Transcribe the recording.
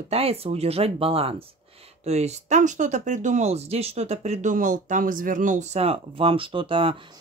Пытается удержать баланс. То есть там что-то придумал, здесь что-то придумал, там извернулся, вам что-то.